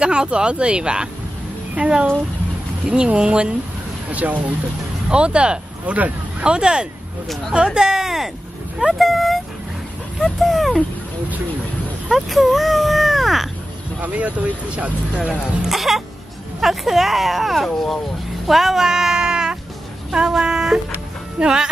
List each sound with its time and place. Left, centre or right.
0.0 s speech: right
4.1 s speech: right
5.1 s speech: right; by 8.3 s centre
8.9 s speech: centre
12.1 s speech: centre
14.0 s speech: right
15.7 s speech: centre